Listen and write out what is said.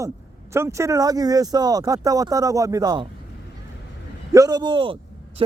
정치를 하기 위해서 갔다 왔다라고 합니다. 여러분.